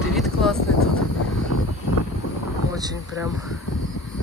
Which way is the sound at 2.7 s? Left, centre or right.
Centre.